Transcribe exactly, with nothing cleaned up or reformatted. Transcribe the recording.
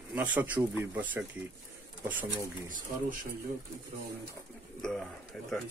Носочубые босяки, босоногие. С хорошей лед играл. Да, это.